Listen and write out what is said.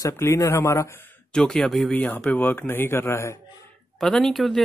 Cleaner हमारा, जो कि अभी भी यहाँ पे वर्क नहीं कर रहा है, पता नहीं क्यों।